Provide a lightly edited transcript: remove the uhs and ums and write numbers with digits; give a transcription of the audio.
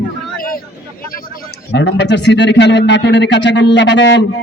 12 নম্বর জার্সিধারী খেলোয়াড় নাটোরের কাঁচাগোল্লা বাদল।